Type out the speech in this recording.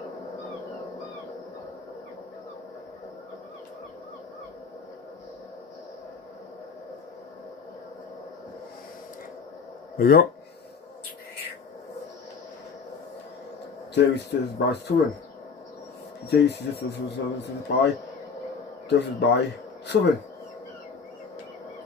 There you go. J is by Southern. J is by Southern.